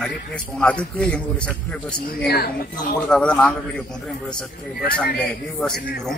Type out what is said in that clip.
நிறைய பிளேஸ் போகணும். அதுக்கு எங்களுடைய சப்ஸ்கிரைபர்ஸ் நீங்கள் எங்களுக்கு முக்கியம். உங்களுக்காக தான் நாங்கள் வீடியோ பண்ணுறோம். எங்களுடைய subscribers and viewers நீங்கள் ரொம்ப.